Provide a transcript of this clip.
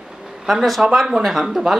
আমরা সবার মনে হয়, আমি তো ভালো।